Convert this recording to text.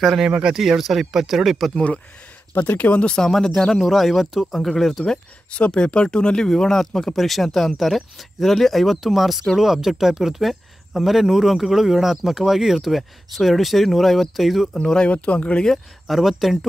ನೇಮಕಾತಿ 2022-23. ಪತ್ರಿಕೆ 1 ಸಾಮಾನ್ಯ ಜ್ಞಾನ 150 ಅಂಕಗಳಿರ್ತವೆ. ಸೊ ಪೇಪರ್ 2ನಲ್ಲಿ ವಿವರಣಾತ್ಮಕ ಪರೀಕ್ಷೆ ಅಂತ ಅಂತಾರೆ. ಇದರಲ್ಲಿ 50 ಮಾರ್ಕ್ಸ್ಗಳು ಅಬ್ಜೆಕ್ಟ್ ಟೈಪ್ ಇರ್ತವೆ. ಆಮೇಲೆ 100 ಅಂಕಗಳು ವಿವರಣಾತ್ಮಕವಾಗಿ ಇರ್ತವೆ. ಸೊ ಎರಡು ಸೇರಿ 155, 150 ಅಂಕಗಳಿಗೆ 68.